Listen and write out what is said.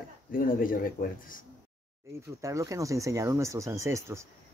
De unos bellos recuerdos. De disfrutar lo que nos enseñaron nuestros ancestros.